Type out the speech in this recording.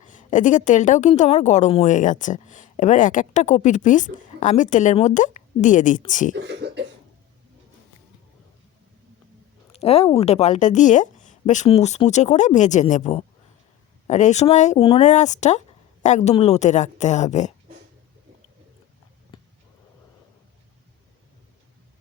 এদিকে তেলটাও কিন্তু আমার গরম হয়ে গেছে। এবার এক একটা কপির পিস আমি তেলের মধ্যে দিয়ে দিচ্ছি। এবার উল্টে পাল্টে দিয়ে বেশ মুচমুচে করে ভেজে নেব। আর এই সময় উনুনের আঁচটা একদম লোতে রাখতে হবে।